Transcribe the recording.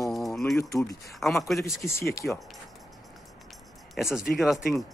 No YouTube. Ah, uma coisa que eu esqueci aqui, ó. Essas vigas, elas têm